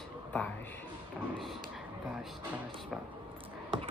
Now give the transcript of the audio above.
Bash, bash, bash, bash, bash.